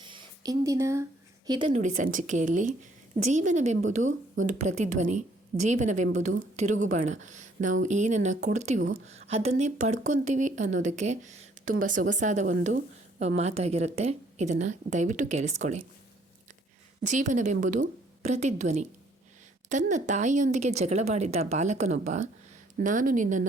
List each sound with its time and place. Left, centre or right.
0.1 s a sound: centre
1.5 s a woman's voice: right
17.0 s a woman's voice: right